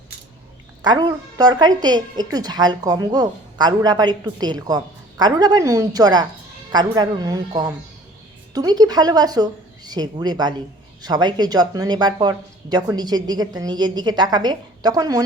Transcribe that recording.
কারুর তরকারিতে একটু ঝাল কম গো, কারুর আবার একটু তেল কম, কারুর আবার নুন চড়া, কারুর আরও নুন কম। তুমি কি ভালোবাসো সে গুড়ে বালি। সবাইকে যত্ন নেবার পর যখন নিজের দিকে তাকাবে তখন মনে।